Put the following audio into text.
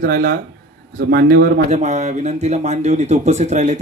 राहिला असं मान्यवर माझ्या विनंतीला मान देऊन इथे उपस्थित राहिले.